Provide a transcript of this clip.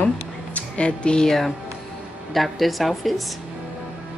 At the doctor's office.